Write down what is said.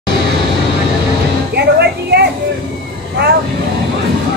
You got a wedgie yet? No?